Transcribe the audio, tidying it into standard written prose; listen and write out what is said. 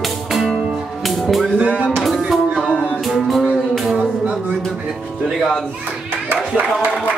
Pois é, aquele dia a gente fez um negócio tá doido mesmo. Tô ligado. Eu acho que eu tava numa.